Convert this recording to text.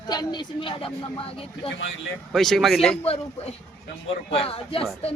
त्यांनीच मॅडमना मागितलं. पैसे मागितले? 100 रुपये. 100 रुपये. हा, जास्त.